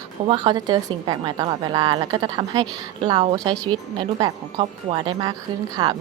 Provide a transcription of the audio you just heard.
เพราะว่าเขาจะเจอสิ่งแปลกใหม่ตลอดเวลา แล้วก็จะทำให้เราใช้ชีวิตในรูปแบบของครอบครัวได้มากขึ้นค่ะ